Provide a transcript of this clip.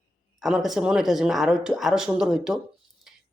আমার কাছে মনে হইতেছে যেন আরও একটু আরও সুন্দর হইতো।